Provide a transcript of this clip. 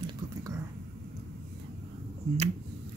Poopy girl. Mm-hmm.